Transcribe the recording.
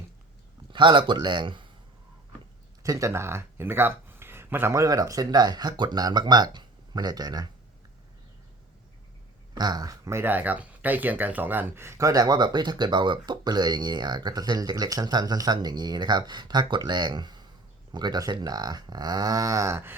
ถ้าเรากดแรง เส้นจะหนาเห็นไหมครับ มันสามารถเลือกระดับเส้นได้ ถ้ากดนานมากๆ ไม่แน่ใจนะ ไม่ได้ครับ ใกล้เคียงกัน 2 อัน ก็แสดงว่าแบบเอ้ยถ้าเกิดเบาแบบปุ๊บไปเลยอย่างนี้ก็จะเส้นเล็กๆสั้นๆสั้นๆอย่างนี้นะครับ ถ้ากดแรง มันก็จะเส้นหนา